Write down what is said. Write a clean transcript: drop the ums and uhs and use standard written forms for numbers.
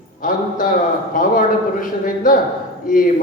ಅಂತ ಪವಾಡ ಪುರುಷರಿಂದ ಈ.